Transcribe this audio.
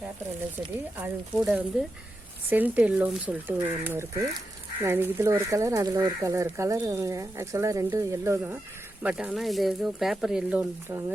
Paper yellow செடி, அது கூட வந்து சென்ட் எல்லோன்னு சொல்லிட்டு ஒன்று இருக்குது. நான் இதில் ஒரு கலர், அதில் ஒரு கலர். கலர் ஆக்சுவலாக ரெண்டும் எல்லோ தான். பட் ஆனால் இது ஏதோ பேப்பர் எல்லோன்றாங்க.